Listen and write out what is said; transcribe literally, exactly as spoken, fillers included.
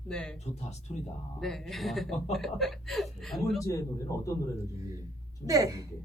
네. 좋다 스토리다. 네. 좋아. 두 번째 노래는 어떤 노래를 좀 우리 네. 청취자분께?